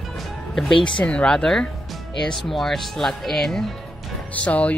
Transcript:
The basin rather is more slat in. So